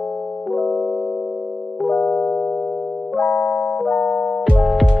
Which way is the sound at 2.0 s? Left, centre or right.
Centre.